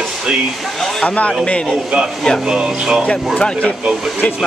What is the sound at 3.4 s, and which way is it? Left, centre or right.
Speech, centre.